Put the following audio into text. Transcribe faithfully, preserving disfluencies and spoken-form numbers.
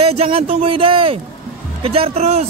Eh, jangan tunggu ide. Kejar terus.